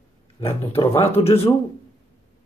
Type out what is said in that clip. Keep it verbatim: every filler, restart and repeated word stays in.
L'hanno trovato Gesù.